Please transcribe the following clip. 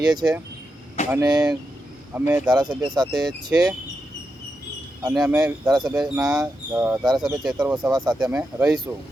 છે અને અમે ધારાસભ્ય સાથે છે અને અમે ધારાસભ્ય ચૈતર વસાવા સાથે અમે રહીશું.